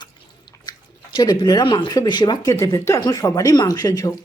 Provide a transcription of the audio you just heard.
ছেলেপিলেরা মাংস বেশিরভাগ খেতে পেতো, এখন সবারই মাংসের ঝোঁক।